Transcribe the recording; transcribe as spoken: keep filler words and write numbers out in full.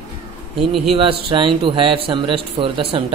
He, he was trying to have some rest for the some time.